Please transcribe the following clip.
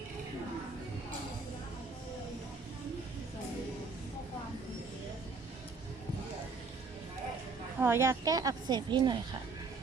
ขอยาแก้อักเสบให้หน่อยค่ะ